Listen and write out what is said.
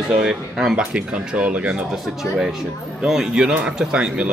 Zoe, I'm back in control again of the situation. You don't have to thank me, love.